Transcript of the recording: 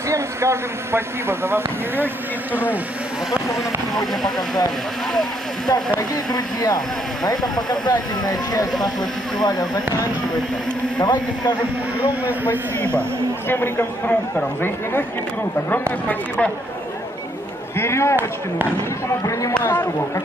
Всем скажем спасибо за ваш нелегкий труд, за то, что вы нам сегодня показали. Итак, дорогие друзья, на этом показательная часть нашего фестиваля заканчивается. Давайте скажем огромное спасибо всем реконструкторам за их нелегкий труд. Огромное спасибо Веревочкину, знаменитому бронемастеру.